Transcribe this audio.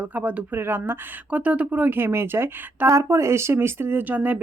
খাবার দুপুরে রান্না করতে হতে পুরো ঘেমে যায়। তারপর এসে মিস্ত্রিদের জন্য।